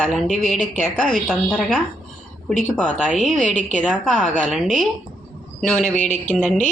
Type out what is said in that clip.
వేడెక్కాక అవి తొందరగా ఉడికిపోతాయి. వేడెక్కేదాకా ఆగాలండి. నూనె వేడెక్కిందండి.